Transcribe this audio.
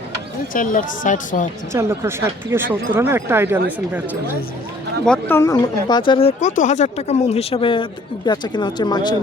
4 লাখ 60 70। 4 লক্ষ 60 থেকে 70 হলে একটা আইডিয়া নিয়েছেন বেচা। বর্তমান বাজারে কত হাজার টাকা মন হিসাবে বেচা কেনা হচ্ছে মাংসের?